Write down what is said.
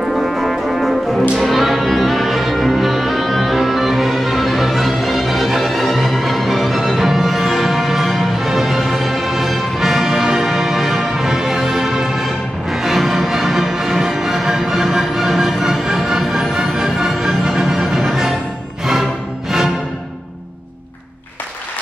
(no speech)